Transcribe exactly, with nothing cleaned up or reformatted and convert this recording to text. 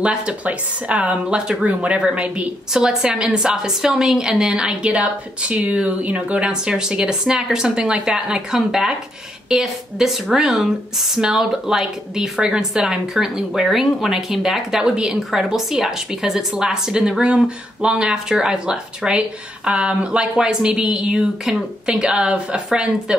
Left a place, um, left a room, whatever it might be. So let's say I'm in this office filming and then I get up to, you know, go downstairs to get a snack or something like that, and I come back. If this room smelled like the fragrance that I'm currently wearing when I came back, that would be incredible sillage because it's lasted in the room long after I've left, right? Um, likewise, maybe you can think of a friend that